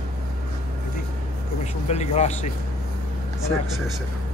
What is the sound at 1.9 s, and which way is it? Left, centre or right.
Speech, left.